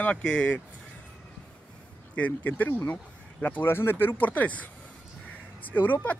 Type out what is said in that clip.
Que en Perú, ¿no? La población de Perú por tres. Europa.